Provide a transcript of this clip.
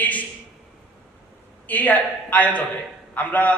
এই আয়োজনে আমরা।